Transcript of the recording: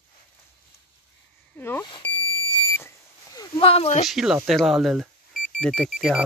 Nu? Mamă! Că și lateral îl detectează.